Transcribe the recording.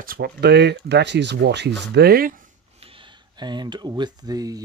That is what is there. And with the